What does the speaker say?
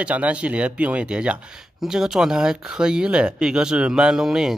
江南系列并未跌价，你这个状态还可以嘞。这个是满龙鳞。